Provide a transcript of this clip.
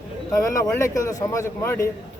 ತಾವೆಲ್ಲ ಒಳ್ಳೆ ಕೆಲಸ ಸಮಾಜಕ್ಕೆ ಮಾಡಿ.